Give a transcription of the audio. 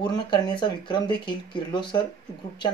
पूर्ण करण्याचा विक्रम देखील किर्लोस्कर ग्रुपच्या.